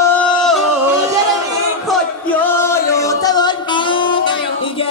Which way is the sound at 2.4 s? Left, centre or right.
Centre.